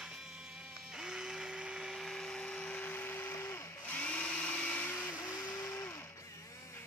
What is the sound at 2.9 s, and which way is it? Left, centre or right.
Blender, left.